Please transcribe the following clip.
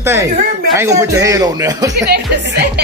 Thing. You heard me? I ain't gonna put your head on there. Look at that.